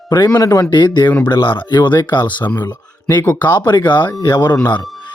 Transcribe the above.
ప్రేమైనటువంటి దేవుని బిడ్డలారా, ఈ ఉదయకాల సమయంలో నీకు కాపరిగా ఎవరున్నారు?